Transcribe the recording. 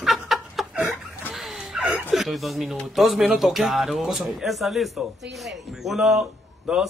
Estoy 2 minutos. 2 minutos, ¿ok? Claro. ¿Está listo? Estoy ready. 1, 2.